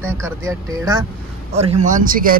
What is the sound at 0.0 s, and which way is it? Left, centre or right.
Speech, centre.